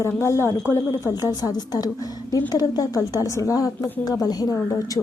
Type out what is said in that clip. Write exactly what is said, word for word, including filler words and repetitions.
రంగాల్లో అనుకూలమైన ఫలితాలు సాధిస్తారు. దీని తర్వాత ఫలితాలు సృజనాత్మకంగా బలహీన ఉండవచ్చు.